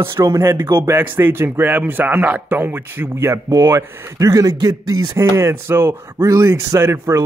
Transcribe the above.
Strowman had to go backstage and grab him. He said, I'm not done with you yet, boy. You're going to get these hands. So really excited for